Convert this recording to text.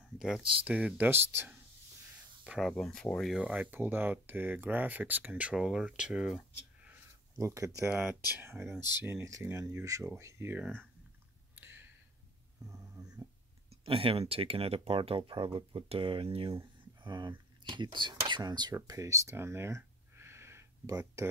That's the dust problem for you. I pulled out the graphics controller to look at that. I don't see anything unusual here. I haven't taken it apart. I'll probably put the new heat transfer paste on there. But